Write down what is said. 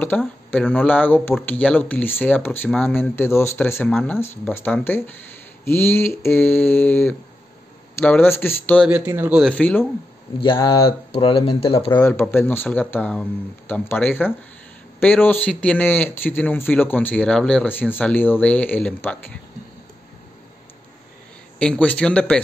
Pero no la hago porque ya la utilicé aproximadamente 2-3 semanas, bastante. Y la verdad es que si todavía tiene algo de filo, ya probablemente la prueba del papel no salga tan pareja, pero sí tiene un filo considerable recién salido del empaque. En cuestión de peso,